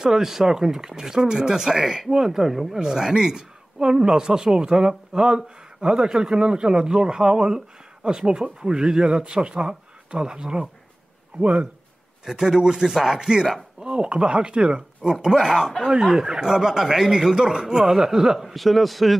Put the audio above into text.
هذه الساعة كنت انت صحيح. وانت صح نيت. والمعصى صوبت أنا. هذاك اللي كنا كنعدلو الرحاول اسمه في وجهي ديال هاد الشاش تاع الحجرة هو هذا. حتى دوزتي صحة كثيرة. وقباحه كثيرة. والقباحه اي راه باقا في عينيك لدرك. لا لا أنا السيد.